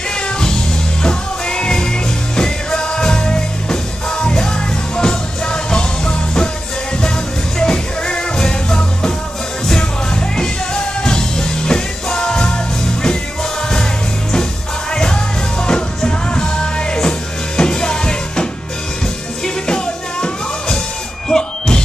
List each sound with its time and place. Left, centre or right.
0.1 s music: centre
7.5 s music: centre
10.3 s music: centre
14.9 s music: centre